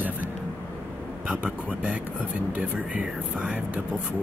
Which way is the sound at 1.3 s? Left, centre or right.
Right.